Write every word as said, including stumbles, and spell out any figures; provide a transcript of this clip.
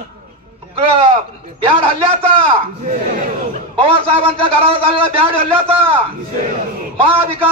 भ्याड हल्ल्याचा, पवार साहेबांच्या घरावर झालेला भ्याड हल्ल्याचा महाविकास.